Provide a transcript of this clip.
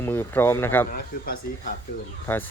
มือพร้อมนะครับ ปัญหาคือภาษีขาดเกิน ภา